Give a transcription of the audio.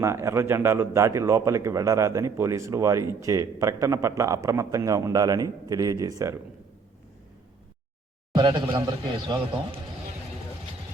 ఎర్ర జెండాలు దాటి లోపలికి వెళ్లరాదని పోలీసులు వారు ఇచ్చే ప్రకటన పట్ల అప్రమత్తంగా ఉండాలని తెలియజేశారు. పర్యాటకులకు అందరికీ స్వాగతం.